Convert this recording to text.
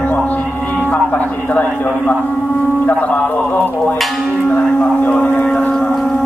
本神事に参加していただいております。皆様どうぞ応援していただきますようお願いいたします。